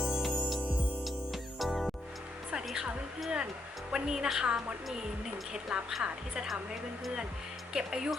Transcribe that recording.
สวัสดีค่ะเพื่อนๆ วันนี้นะคะมดมีหนึ่งเคล็ดลับค่ะ ที่จะทำให้เพื่อนๆ เก็บอายุ